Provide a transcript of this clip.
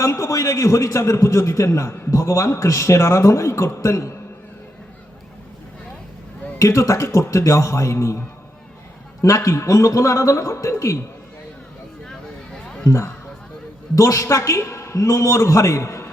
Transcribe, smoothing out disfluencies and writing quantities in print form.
বৈরাগী হরিচাঁদের পুজো দিতেন না, ভগবান কৃষ্ণের আরাধনাই করতেন, কিন্তু তাকে করতে দেওয়া হয়নি। নাকি অন্য কোনো আরাধনা করতেন কি না? দোষটা কি? নোমর ঘরের।